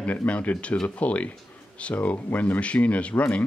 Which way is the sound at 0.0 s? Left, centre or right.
Left.